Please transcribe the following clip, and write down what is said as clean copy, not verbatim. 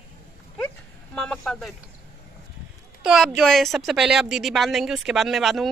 ठीक, मामा के पास बैठो। तो अब जो है सबसे पहले अब दीदी बांध देंगी, उसके बाद मैं बांधूंगी।